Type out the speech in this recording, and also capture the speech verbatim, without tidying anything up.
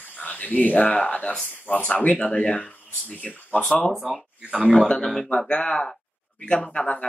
Nah, jadi uh, ada pohon sawit, ada yang sedikit kosong, kosong ditanami warga. Ditanami warga. Tapi kan kadang-kadang.